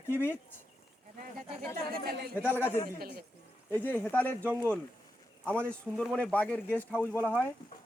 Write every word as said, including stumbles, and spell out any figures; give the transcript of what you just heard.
কি বীজ? হেতাল গাছের বীজ। এই যে হেতালের জঙ্গল, আমাদের সুন্দরবনে বাঘের গেস্ট হাউস বলা হয়।